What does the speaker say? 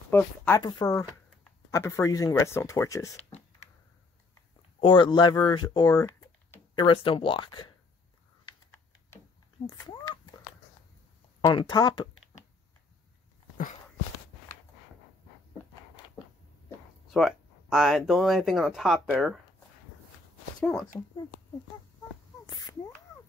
But I prefer using redstone torches or levers or a redstone block. On top. So I don't have anything on the top there.